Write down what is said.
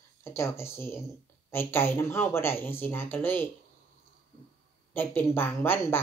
เขาเจ้าก็สิไปไกลนำเฮาบ่ได้จั่งซี้นะ ก็เลยได้เป็นบางวันบาง